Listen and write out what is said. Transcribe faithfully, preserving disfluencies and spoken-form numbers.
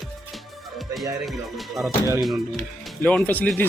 അറുപത്തയ്യായിരം kilometre. അറുപത്തയ്യായിരം kilometre. Loan facilities.